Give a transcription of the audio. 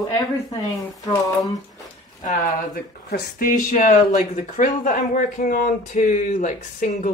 Everything from the crustacea, like the krill that I'm working on, to like single